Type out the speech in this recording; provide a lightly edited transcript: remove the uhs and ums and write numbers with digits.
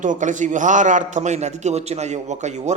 కలిసి విహారార్థమై నదికి వచ్చిన ఒక.